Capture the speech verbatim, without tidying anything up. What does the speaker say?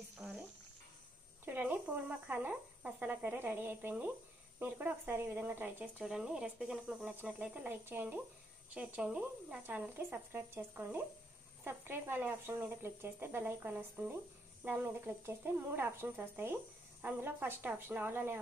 తీసుకోవాలి. చూడండి, pool makhana masala curry ready అయిపోయింది. మీరు కూడా ఒకసారి ఈ విధంగా ట్రై చేసి చూడండి. ఈ రెసిపీ కనుక మీకు నచ్చినట్లయితే లైక్ చేయండి, షేర్ చేయండి, నా ఛానల్కి సబ్స్క్రైబ్ చేసుకోండి. సబ్స్క్రైబ్ అనే ఆప్షన్ మీద క్లిక్ చేస్తే బెల్ ఐకాన్ వస్తుంది. దాని మీద క్లిక్ చేస్తే మూడు ఆప్షన్స్ వస్తాయి. అందులో first option all అనే.